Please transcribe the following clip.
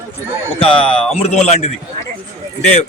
ఒక అమృతం లాంటిది. అంటే.